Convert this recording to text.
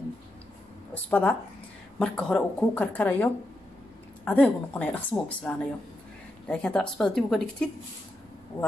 Cusbada marka hore uu kuu karkarayo adeegu noqonaya, dhaqsima u bislaanayo, laakiin haddaa cusbada dib uga dhigtid.